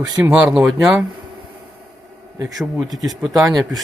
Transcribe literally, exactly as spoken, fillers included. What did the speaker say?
Всім гарного дня. Якщо будуть якісь питання, пишіть.